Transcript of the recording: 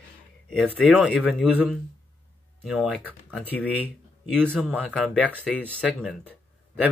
If they don't even use him, you know, like on TV, use him like on a backstage segment. That'd